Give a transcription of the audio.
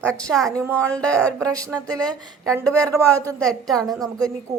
പക്ഷെ അനുമോളുടെ ഒരു പ്രശ്നത്തിൽ രണ്ടുപേരുടെ ഭാഗത്തും തെറ്റാണ്. നമുക്കിനി.